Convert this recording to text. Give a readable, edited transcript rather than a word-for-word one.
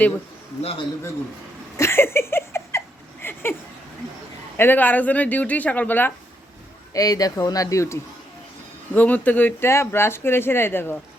না হলে বেগুন। এই দেখো আরেকজনের ডিউটি সকালবেলা। এই দেখো ওনার ডিউটি, ঘুমোতে উঠটা ব্রাশ করে সেরাই দেখো।